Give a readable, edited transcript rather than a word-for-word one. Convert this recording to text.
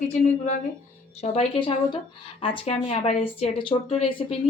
Kitchen with ব্লগে সবাইকে স্বাগত। আজকে আমি আবার এসেছি একটা ছোট্ট রেসিপি নিয়ে।